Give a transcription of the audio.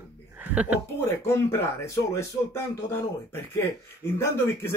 Oppure comprare solo e soltanto da noi, perché intanto vi